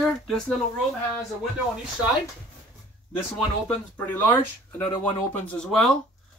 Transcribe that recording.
This little room has a window on each side. This one opens pretty large. Another one opens as well.